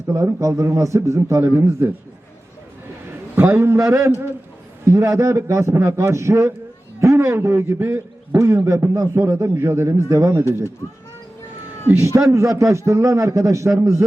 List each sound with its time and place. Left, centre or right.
0.3 s a man's voice: right
3.1 s a sound: right
3.5 s a man's voice: right
11.9 s a man's voice: right